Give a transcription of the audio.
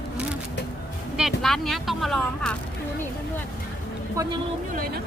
เด็ดร้านเนี้ยต้องมาลองค่ะ ดูนี่เพื่อนๆ คนยังรุมอยู่เลยนะคะ